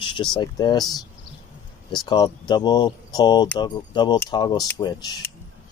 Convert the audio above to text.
Just like this. It's called double pole, double toggle switch.